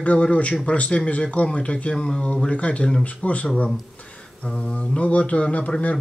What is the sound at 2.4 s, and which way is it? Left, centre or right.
Speech, left.